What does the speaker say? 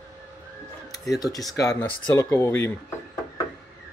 Je to tiskárna s celokovovým.